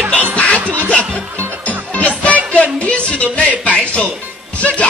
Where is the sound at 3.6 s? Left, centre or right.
Left.